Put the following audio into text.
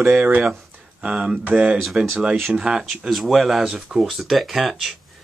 Area, there is a ventilation hatch, as well as of course the deck hatch.